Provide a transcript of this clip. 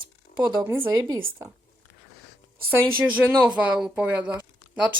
Podobnie zajebista. W sensie, że nowa, opowiada. Znaczy,